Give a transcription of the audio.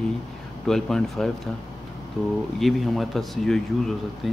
12.5 था। तो ये भी हमारे पास जो यूज़ हो सकते हैं।